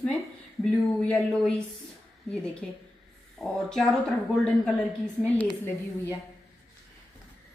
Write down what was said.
इसमें blue, yellow, इस ये देखिए, और चारों तरफ गोल्डन कलर की इसमें लेस लगी हुई है।